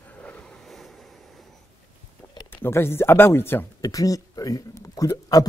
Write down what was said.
Donc là, ils se disent, ah bah oui, tiens. Et puis, un peu